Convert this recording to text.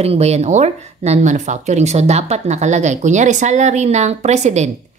Ba yan or non-manufacturing. So, dapat nakalagay. Kunyari, salary ng president.